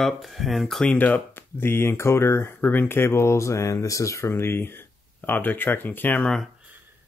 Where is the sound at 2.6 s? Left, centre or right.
Left.